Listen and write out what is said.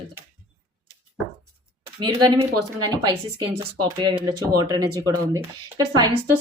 మీరు కానీ మీ పర్సన్ కానీ పైసిస్, క్యాన్సర్, స్కార్పియో అయి ఉండొచ్చు. వాటర్ ఎనర్జీ కూడా ఉంది ఇక్కడ. సైన్స్తో.